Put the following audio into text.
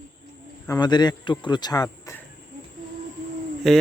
আমাদের এক টুকরো ছাদ। এই।